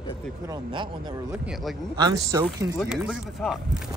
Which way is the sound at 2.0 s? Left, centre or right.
Centre.